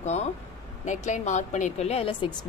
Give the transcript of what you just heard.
Neckline mark பண்ணியிருக்கோம் இல்லையா, அதில் 6.